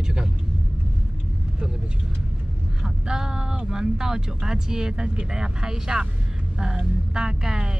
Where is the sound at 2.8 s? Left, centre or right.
Centre.